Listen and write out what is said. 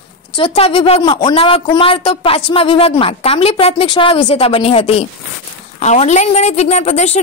ચોથા વિભાગમાં ઉનાવા કુમાર તો પાંચમા વિભાગમાં કામલી પ્રાથમિક શાળા વિજેતા બની હતી. આ ઓનલાઈન ગણિત વિજ્ઞાન પ્રદર્શન.